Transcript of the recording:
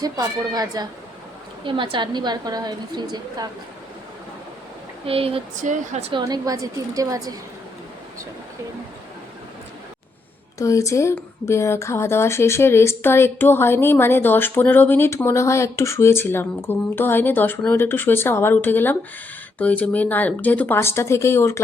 পাঁপড় ভাজা। এ মা, চাটনি বার করা হয়নি ফ্রিজে, থাক। এই হচ্ছে আজকে অনেক বাজে, 3টে বাজে। চলো খেয়ে নিই। তো এই যে খাওয়া দাওয়া শেষে রেস্ট তো আর একটুও হয়নি, মানে 10-15 মিনিট মনে হয় একটু শুয়েছিলাম, ঘুম তো হয়নি, 10-15 মিনিট একটু শুয়েছিলাম, আবার উঠে গেলাম। তো এই যে মেয়ে না, যেহেতু 5টা থেকেই ওর।